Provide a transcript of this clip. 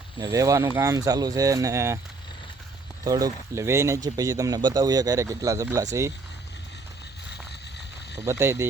ને વેવાનું કામ ચાલુ છે ને થોડુંક એટલે વે નાખી, પછી તમને બતાવું એક હારે કેટલા જબલા છે ઈ. તો બતાવી દઈએ.